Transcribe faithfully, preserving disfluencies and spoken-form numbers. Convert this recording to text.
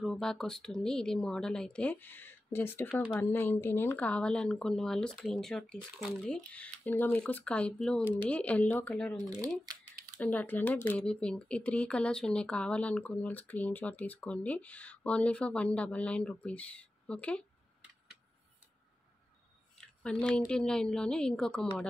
Back వస్తుంది. ఇది model అయితే just for one ninety nine. కావాలనుకున్న వాళ్ళు స్క్రీన్ షాట్ తీసుకోండి. ఇందులో మీకు స్కై బ్లూ ఉంది, ఎల్లో కలర్ ఉంది అండ్ అట్లనే బేబీ పింక్. ఈ త్రీ కలర్స్ ఉన్నాయి. కావాలనుకున్న వాళ్ళు స్క్రీన్ షాట్ తీసుకోండి. Only for one double nine rupees. Okay, one ninety నైన్లోనే ఇంకొక మోడల్.